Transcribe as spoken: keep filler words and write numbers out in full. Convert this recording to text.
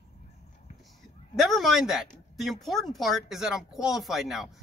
Never mind that. The important part is that I'm qualified now.